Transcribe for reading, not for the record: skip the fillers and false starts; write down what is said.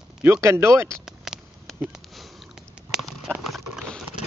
You can do it.